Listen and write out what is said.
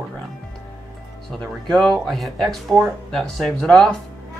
Foreground. So there we go. I hit export. That saves it off.